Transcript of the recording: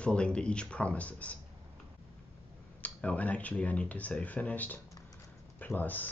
Fulfilling the each promises. Oh, and actually I need to say finished plus.